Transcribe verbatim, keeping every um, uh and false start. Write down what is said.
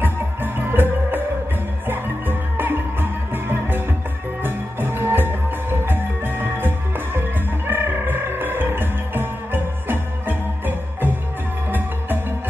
(no speech)